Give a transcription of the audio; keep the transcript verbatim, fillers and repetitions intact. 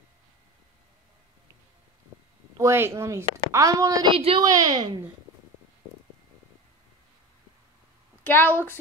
Wait, let me. I'm gonna be doing Galaxy.